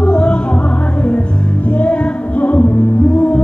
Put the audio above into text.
Yeah. Oh.